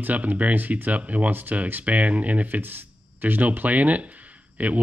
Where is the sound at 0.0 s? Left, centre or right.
Right.